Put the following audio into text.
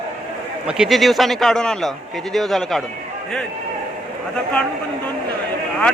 मग किती दिवसांनी काढून आणलं? किती दिवस झालं काढून? हे आता काढून पण 2 8.